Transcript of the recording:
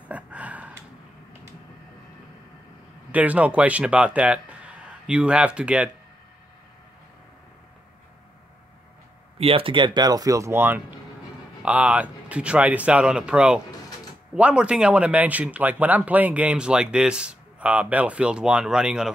There's no question about that. You have to get Battlefield 1 to try this out on a Pro. One more thing I want to mention, like when I'm playing games like this, Battlefield 1 running on a